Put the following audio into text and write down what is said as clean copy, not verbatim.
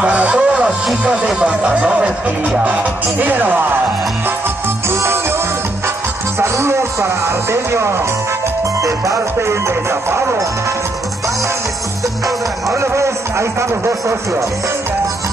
Para todas las chicas de pantalón mezclilla. Miren nomás. Saludos para Artemio, de parte de Tapado. Ahora pues, ahí están los dos socios.